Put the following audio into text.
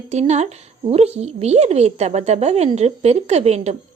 உருகி வியர்வை தபதபவென்று பெருக்க வேண்டும்.